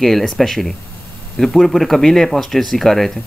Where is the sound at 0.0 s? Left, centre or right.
Centre.